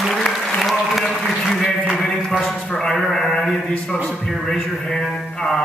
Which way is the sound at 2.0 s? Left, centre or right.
Centre.